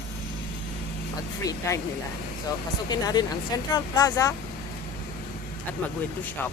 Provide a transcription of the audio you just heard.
Pag free time nila. So, pasukin na rin ang Central Plaza at mag-window shop.